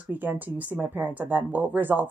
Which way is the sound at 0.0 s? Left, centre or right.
Right.